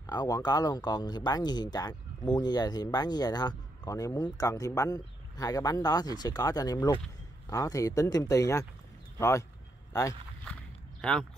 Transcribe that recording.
Ở quảng cáo luôn, còn thì bán như hiện trạng, mua như vậy thì bán như vậy ha. Còn em muốn cần thêm bánh, hai cái bánh đó thì sẽ có cho anh em luôn. Đó thì tính thêm tiền nha. Rồi đây, thấy không?